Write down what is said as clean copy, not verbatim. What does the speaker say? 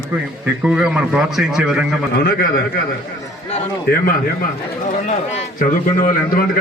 ఎక్కువగా మనం ప్రోత్సహించే విధంగా మనం, అవునా కాదా? ఏమా చదువుకున్న వాళ్ళు ఎంతమంది?